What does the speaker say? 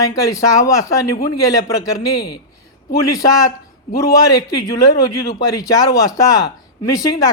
सायंकाळी 6 वाजता निघून गेल्याप्रकरणी पोलिसात गुरुवार 31 जुलै रोजी दुपारी 4 वाजता मिसिंग दाखल.